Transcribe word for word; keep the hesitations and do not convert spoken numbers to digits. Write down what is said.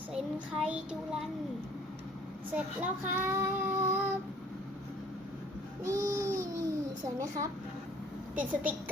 เซนไคจูรัน เสร็จแล้วครับ นี่สวยไหมครับ ติดสติก